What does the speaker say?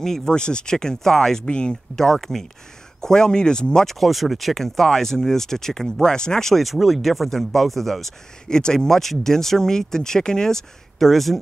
Meat versus chicken thighs being dark meat. Quail meat is much closer to chicken thighs than it is to chicken breast, and actually it's really different than both of those. It's a much denser meat than chicken is. There isn't